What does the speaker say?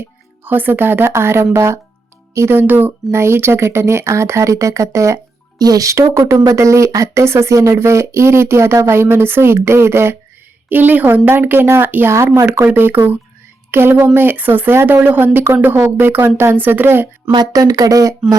ಹೊಸದಾದ ಆರಂಭ. ಇದೊಂದು ನೈಜ ಘಟನೆ ಆಧಾರಿತ ಕತೆ. ಎಷ್ಟೋ ಕುಟುಂಬದಲ್ಲಿ ಅತ್ತೆ ಸೊಸೆಯ ನಡುವೆ ಈ ರೀತಿಯಾದ ವೈಮನಸ್ಸು ಇದ್ದೇ ಇದೆ. ಇಲ್ಲಿ ಹೊಂದಾಣಿಕೆನ ಯಾರು ಮಾಡ್ಕೊಳ್ಬೇಕು? ಕೆಲವೊಮ್ಮೆ ಸೊಸೆಯಾದವಳು ಹೊಂದಿಕೊಂಡು ಹೋಗ್ಬೇಕು ಅಂತ ಅನ್ಸಿದ್ರೆ, ಮತ್ತೊಂದ್ ಕಡೆ.